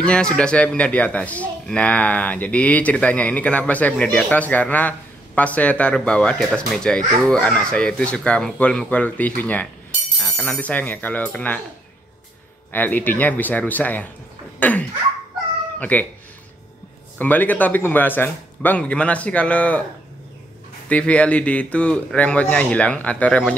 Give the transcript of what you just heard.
Sudah saya pindah di atas. Nah, jadi ceritanya ini kenapa saya pindah di atas, karena pas saya taruh bawah di atas meja itu, anak saya itu suka mukul-mukul TV-nya. Nah, kan nanti sayang ya kalau kena LED-nya bisa rusak ya. Oke, kembali ke topik pembahasan. Bang, gimana sih kalau TV LED itu remote-nya hilang atau remote-nya